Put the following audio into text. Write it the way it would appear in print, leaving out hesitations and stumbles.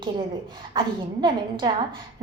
இருக்கிறது. அது என்னவென்றால்,